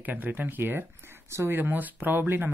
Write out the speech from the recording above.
Can written here. So இதை most probably நம்ம.